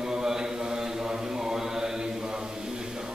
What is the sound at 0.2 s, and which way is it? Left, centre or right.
Mantra, centre.